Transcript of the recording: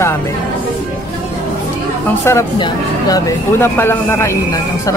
Ramen. Ang sarap niya, grabe. Una pa lang nakainan, ang sarap.